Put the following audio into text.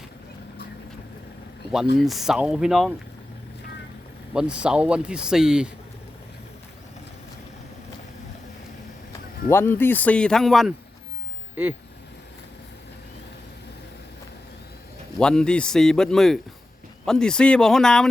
วันเสาร์พี่น้อง วันเสาร์วันที่ 4 วันที่ 4 ทั้งวัน เอ๊ะ วันที่ 4 เบิดมื้อ วันที่ 4 บ่หัวหน้า